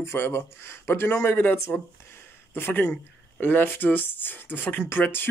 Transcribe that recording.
Forever. But you know, maybe that's what the fucking leftists, the fucking Brad.